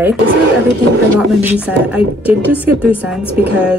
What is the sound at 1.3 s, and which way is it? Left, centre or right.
A woman's voice, centre.